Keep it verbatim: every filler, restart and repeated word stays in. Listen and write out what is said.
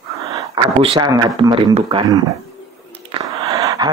Aku sangat merindukanmu.